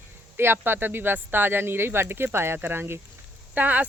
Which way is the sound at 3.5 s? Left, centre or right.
Right.